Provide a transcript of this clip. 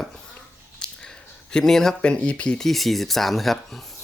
คลิปนี้นะครับเป็น EP ที่ 43 นะครับ